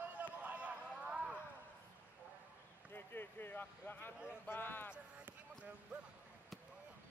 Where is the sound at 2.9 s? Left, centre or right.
Left.